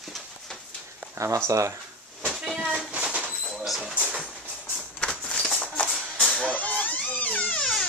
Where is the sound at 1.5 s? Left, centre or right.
Right.